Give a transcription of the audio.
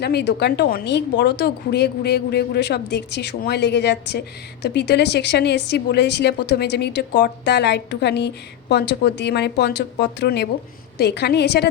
এই দোকানটা অনেক বড় তো, ঘুরে ঘুরে ঘুরে ঘুরে সব দেখছি, সময় লেগে যাচ্ছে। তো পিতলের সেকশানে এসেছি, বলেছিলাম প্রথমে যে আমি একটু করতাল আর একটুখানি পঞ্চপতি মানে পঞ্চপত্র নেব। তো এখানে এসে একটা।